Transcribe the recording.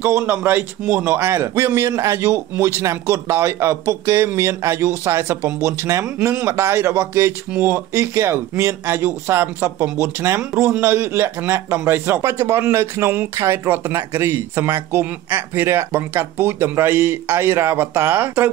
កូនដំរីឈ្មោះណូអែលវាមានអាយុ1ឆ្នាំគត់ដោយឪពុកគេមានអាយុ49ឆ្នាំនិងម្ដាយរបស់គេឈ្មោះអ៊ីកែវមានអាយុ39ឆ្នាំរស់នៅលក្ខណៈដំរីស្រុកបច្ចុប្បន្ននៅក្នុងខេត្តរតនគិរីសមាគមអភិរក្សបង្កាត់ពូជដំរីអៃរ៉ាវតាត្រូវ។